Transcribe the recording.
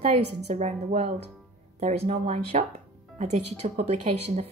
Thousands around the world. There is an online shop, a digital publication, The